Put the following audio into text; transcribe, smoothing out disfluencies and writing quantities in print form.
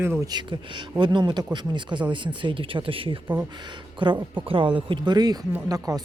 Брелочки. В одному також мені сказали Сінсей дівчата, що їх покрали. Хоч бери їх на касу.